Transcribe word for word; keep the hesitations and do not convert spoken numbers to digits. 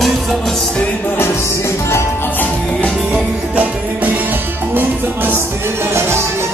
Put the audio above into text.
Θα είμαστε μαζί. Αυτή η νύχτα, baby, που θα είμαστε μαζί.